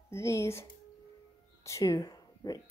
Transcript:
These two right.